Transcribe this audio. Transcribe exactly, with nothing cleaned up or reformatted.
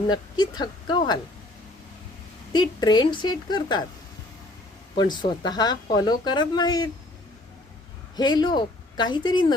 नक्की थक्क व्हाल. ती ट्रेंड सेट करतात, पण स्वतः फॉलो करत नाहीत. हे लोक काहीतरी.